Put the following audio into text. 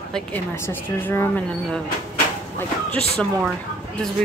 Like in my sister's room and in the, like, just some more. This will be.